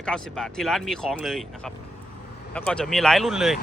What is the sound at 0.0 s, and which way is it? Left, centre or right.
Speech, centre.